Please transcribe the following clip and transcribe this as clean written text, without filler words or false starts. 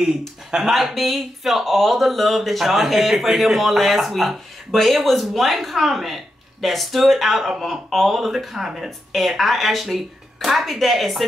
Mike B felt all the love that y'all had for him on last week. But it was one comment that stood out among all of the comments, and I actually copied that and sent